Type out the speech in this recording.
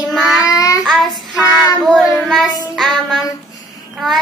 Ma ashabul mas'amah.